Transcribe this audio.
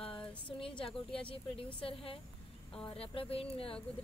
सुनील जागोटिया जी producer हैं और प्रवीण गुदरी।